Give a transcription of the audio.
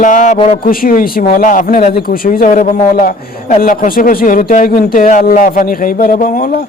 আল্লাহ, বড় খুশি হইছি মওলা, আপনে রাজি খুশি অই যাও রে বা মওলা। আল্লাহ, খুশি খুশি হুরুতাইগুনতে আল্লাহ পানি খাইবা রে বা মওলা।